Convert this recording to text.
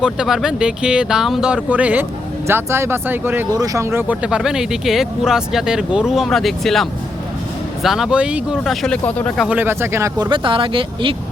করতে পারবেন, দেখে দাম দর করে যাচাই বাছাই করে গরু সংগ্রহ করতে পারবেন। এইদিকে কুরাস জাতের গরু আমরা দেখছিলাম, জানাবো এই গরুটা আসলে কত টাকা হলে বেচা কেনা করবে। তার আগে।